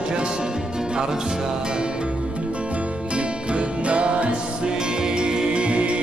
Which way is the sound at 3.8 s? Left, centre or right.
Right.